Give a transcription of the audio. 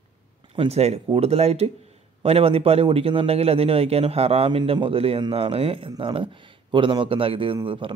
മനസ്സിലായില്ലേ? കൂടുതലായിട്ട് അവനെ പന്നിപ്പാൽ കുടിക്കുന്നുണ്ടെങ്കിൽ അതിന് വഹിക്കാനും ഹറാമിന്റെ മുതൽ എന്നാണ് ഇവിടെ നമുക്ക് എന്താക്കി തരുന്നത്, പറഞ്ഞു.